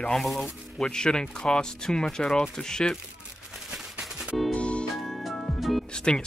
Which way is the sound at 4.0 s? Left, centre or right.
Centre.